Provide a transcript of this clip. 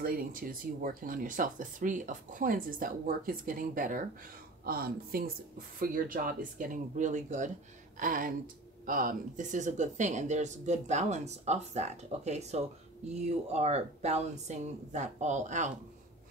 Relating to is you working on yourself. The Three of Coins is that work is getting better. Things for your job is getting really good. And this is a good thing. And there's good balance of that. Okay, so you are balancing that all out.